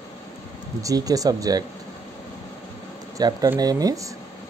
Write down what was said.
GK subject. Chapter name is